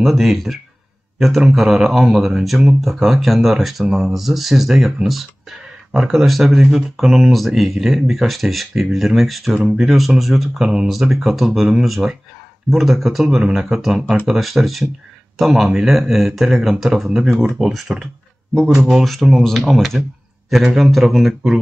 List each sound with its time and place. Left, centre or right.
0.0 s speech: centre
10.6 s speech: centre
10.9 s speech: centre
19.0 s speech: centre